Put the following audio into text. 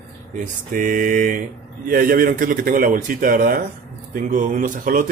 Ya vieron qué es lo que tengo en la bolsita, ¿verdad? Tengo unos ajolotes.